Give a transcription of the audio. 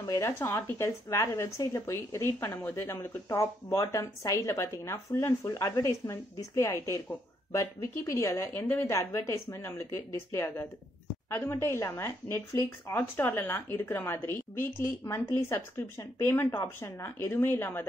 நம்ம ஏதாச்சும் ஆர்டிகல்ஸ் வேற வெப்சைட்ல போய் ரீட் பண்ணும்போது நம்மளுக்கு டாப், பாட்டம், சைடில் பார்த்தீங்கன்னா full and full advertisement display ஆகிட்டே இருக்கும். பட் விக்கிபீடியாவில் எந்தவித அட்வர்டைஸ்மெண்ட் நம்மளுக்கு டிஸ்பிளே ஆகாது. அது மட்டும் இல்லாமல் நெட்ஃப்ளிக்ஸ், ஹாட்ஸ்டார்லலாம் இருக்கிற மாதிரி weekly, monthly subscription payment ஆப்ஷன்லாம் எதுவுமே இல்லாமல்.